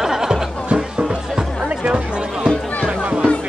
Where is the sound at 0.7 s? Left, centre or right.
Centre.